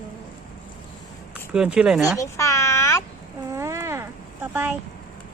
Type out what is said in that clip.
เพื่อนชื่ออะไรนะ สีฟ้า ต่อไป